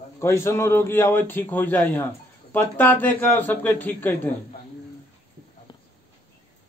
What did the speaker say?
कैसनो रोगी आवे ठीक हो जाए। यहाँ पत्ता देकर सबके ठीक कर दें।